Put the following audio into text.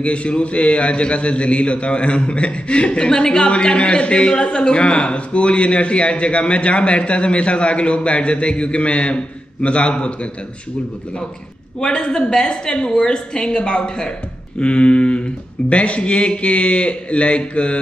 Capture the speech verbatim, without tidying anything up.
कि शुरू से हर जगह से जलील होता हूँ मैं। तो मैंने कहा आप कर भी लेते हैं थोड़ा सा लोग। हाँ, स्कूल, यूनिवर्सिटी, हर जगह मैं जहाँ बैठता था मेरे साथ आके लोग बैठ जाते हैं, क्योंकि मैं मजाक बहुत करता था, शुगल बहुत लगा। Okay. What is the best and worst thing about her? Best ये कि लाइक।